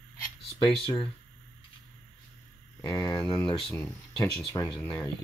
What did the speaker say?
Spacer, and then there's some tension springs in there. You